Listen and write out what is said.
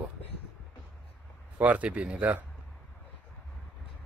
Foarte bine, da.